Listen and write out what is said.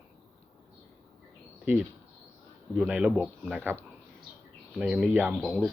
ที่ อยู่ในระบบนะครับ ในนิยามของลูก